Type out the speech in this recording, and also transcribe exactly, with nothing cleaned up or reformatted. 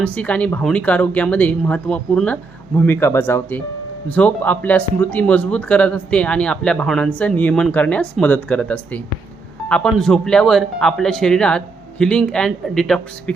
मानसिक आणि भावनिक आरोग्यामध्ये महत्त्वपूर्ण भूमिका बजावते. झोप आपल्या स्मृती मजबूत करत असते आणि आपल्या भावनांचं नियमन करण्यास मदत करत असते. आपण झोपल्यावर आपल्या शरीरात हिलिंग अँड डिटॉक्सिफिकेशन.